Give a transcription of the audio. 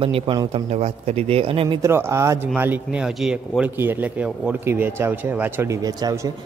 નંબરની પણ હું તમને વાત કરી દઈ. અને મિત્રો, આ જ માલિકને હજી એક ઓળખી એટલે કે ઓળખી વેચાવ છે, વાછરડી વેચાવ છે.